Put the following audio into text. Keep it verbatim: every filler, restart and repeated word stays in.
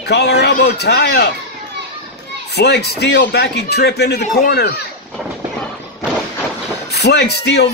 Collar elbow tie up. Fleg Steel backing Trip into the corner. Fleg Steel.